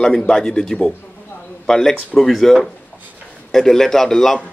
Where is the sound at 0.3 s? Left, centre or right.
Centre.